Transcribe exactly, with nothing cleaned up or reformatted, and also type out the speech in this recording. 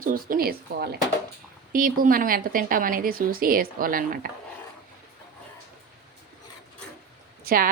చూసుకుని వేసుకోవాలి. తీపు మనం ఎంత తింటాం అనేది చూసి వేసుకోవాలన్నమాట. చాలా.